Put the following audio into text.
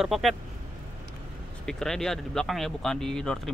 Pocket. Speakernya dia ada di belakang ya, bukan di door trim.